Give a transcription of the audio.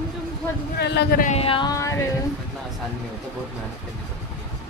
मुझे बहुत बुरा लग रहा है यार। इतना आसान नहीं होता, बहुत मेहनत करनी पड़ती है।